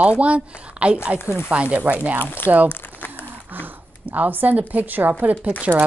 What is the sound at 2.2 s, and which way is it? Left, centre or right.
Speech, left.